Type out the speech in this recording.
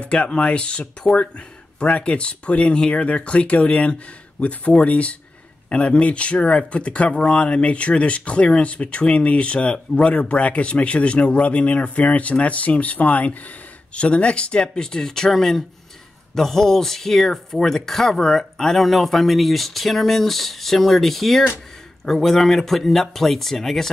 I've got my support brackets put in here. They're clecoed in with 40s, and I've made sure I've put the cover on and I made sure there's clearance between these rudder brackets, make sure there's no rubbing interference, and that seems fine. So the next step is to determine the holes here for the cover. I don't know if I'm going to use Tinnerman's similar to here or whether I'm going to put nut plates in. I guess